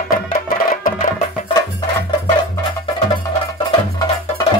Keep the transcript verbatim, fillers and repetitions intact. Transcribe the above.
(no speech)